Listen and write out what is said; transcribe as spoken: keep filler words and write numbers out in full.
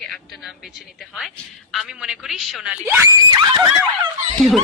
একটা নাম বেছে নিতে হয়, আমি মনে করি সোনালী।